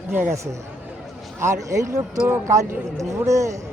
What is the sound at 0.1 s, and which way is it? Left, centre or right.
Speech, right.